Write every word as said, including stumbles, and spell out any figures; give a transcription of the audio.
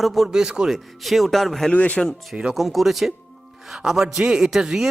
উপর বেস করে সে ওটার ভ্যালুয়েশন সেই রকম করেছে। আবার যে এটা রিয়েল।